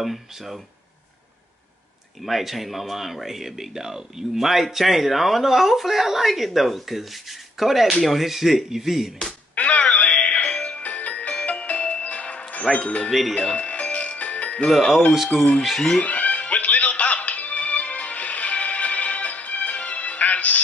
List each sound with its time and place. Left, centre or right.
0.0 s speech: centre
2.2 s speech: centre
9.6 s music: left
12.6 s speech: centre
13.3 s music: left
15.2 s speech: left
16.0 s music: left